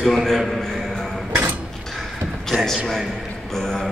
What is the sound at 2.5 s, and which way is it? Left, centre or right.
A man's voice, centre.